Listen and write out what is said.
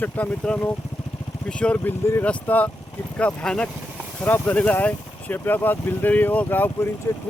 शकता मित्रांनो, किशोर बिलदरी रस्ता इतका भयानक खराब झालेला आहे. शेप्याबाद, बिलदरी व गावकरींचे खूप.